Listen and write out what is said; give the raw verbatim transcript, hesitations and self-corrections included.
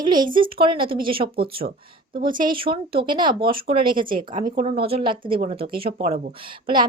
এগুলো এক্সিস্ট করে না তুমি যেসব করছো। তো বলছে এই শোন, তোকে না বশ করে রেখেছে, আমি কোনো নজর লাগতে দেবো না তোকে, এসব পড়াবো। বলে।